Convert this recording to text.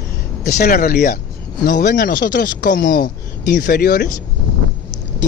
Esa es la realidad. Nos ven a nosotros como inferiores.